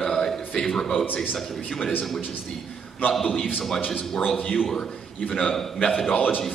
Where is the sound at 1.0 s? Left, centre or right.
Left.